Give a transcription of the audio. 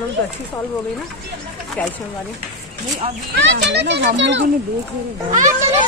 तो अच्छी सॉल्व हो गई ना कैल्शियम वाली। नहीं अभी ना हम लोगों ने देख।